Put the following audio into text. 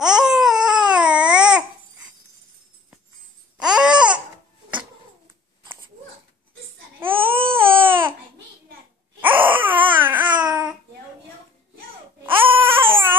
Look, the sun. I made it out of paper. Yellow, yellow, yellow paper.